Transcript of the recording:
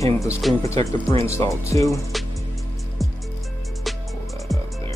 Came with a screen protector pre-installed too. Pull that out there.